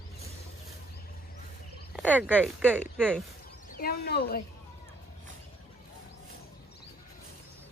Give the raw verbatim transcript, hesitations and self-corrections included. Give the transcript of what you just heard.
એ ગઈ ગઈ ગઈ. એમ ન હોય.